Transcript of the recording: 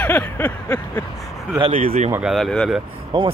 Dale que seguimos acá, dale, dale, dale. Vamos.